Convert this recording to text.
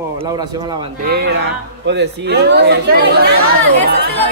La oración a la bandera, o decir.